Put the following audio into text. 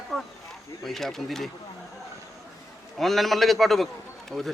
पैसे आपण दिले ऑनलाईन, मला लगेच पाठव बघ. हो, धर.